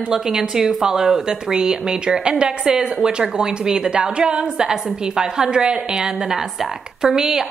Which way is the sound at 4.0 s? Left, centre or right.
Right.